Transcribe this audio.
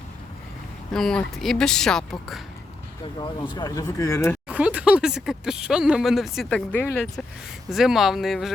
От, і без шапок. Det er ganske verkeerde. Куталася капюшон, на мене всі так дивляться. Зима в неї вже.